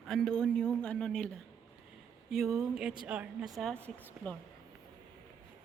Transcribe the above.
Andoon yung ano nila, yung HR, nasa 6th floor.